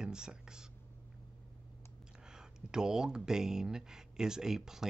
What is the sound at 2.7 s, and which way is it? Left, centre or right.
Speech, centre.